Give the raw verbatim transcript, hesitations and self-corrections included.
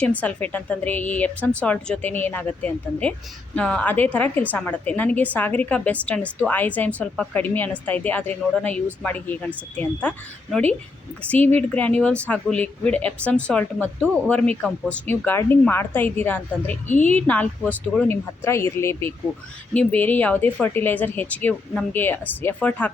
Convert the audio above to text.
Sulphate ಅಂತಂದರೆ ಈ Epsom salt ಜೊತೆನೇ ಏನಾಗುತ್ತೆ ಅಂತಂದರೆ ಅದೇ ಥರ ಕೆಲಸ ಮಾಡುತ್ತೆ. ನನಗೆ ಸಾಗರಿಕಾ ಬೆಸ್ಟ್ ಅನ್ನಿಸ್ತು, ಐಜೈಮ್ ಸ್ವಲ್ಪ ಕಡಿಮೆ ಅನ್ನಿಸ್ತಾ ಇದೆ. ಆದರೆ ನೋಡೋಣ ಯೂಸ್ ಮಾಡಿ ಹೇಗೆ ಅನಿಸುತ್ತೆ ಅಂತ. ನೋಡಿ, ಸೀವೀಡ್ ಗ್ರ್ಯಾನ್ಯುವಲ್ಸ್ ಹಾಗೂ liquid Epsom salt ಮತ್ತು ವರ್ಮಿ ಕಂಪೋಸ್ಟ್. ನೀವು ಗಾರ್ಡನಿಂಗ್ ಮಾಡ್ತಾ ಇದ್ದೀರಾ ಅಂತಂದರೆ ಈ ನಾಲ್ಕು ವಸ್ತುಗಳು ನಿಮ್ಮ ಹತ್ರ ಇರಲೇಬೇಕು. ನೀವು ಬೇರೆ ಯಾವುದೇ ಫರ್ಟಿಲೈಸರ್ ಹೆಚ್ಚಿಗೆ ನಮಗೆ ಎಫರ್ಟ್ ಹಾಕಿ.